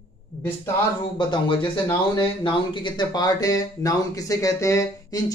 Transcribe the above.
विस्तार रूप बताऊंगा। जैसे नाउन है, नाउन के कितने पार्ट हैं, नाउन किसे कहते हैं, इन।